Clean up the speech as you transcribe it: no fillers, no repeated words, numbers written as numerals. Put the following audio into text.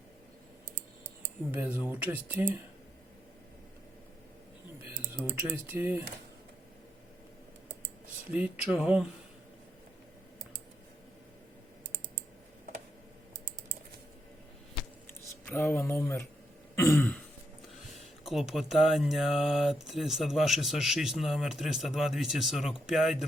Без участі. Без участі слідчого. Справа номер клопотання 302 606 номер 302 245.